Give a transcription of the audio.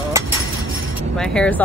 My hair is